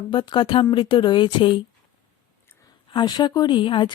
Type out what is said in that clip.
ভাগবত কথামৃত রয়েছেই। আশা করি আজ।